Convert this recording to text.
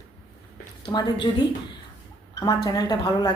তোমাদের যদি আমার চ্যানেলটা ভালো লাগে।